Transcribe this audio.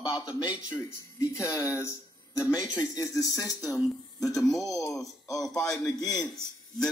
About the Matrix, because the Matrix is the system that the Moors are fighting against.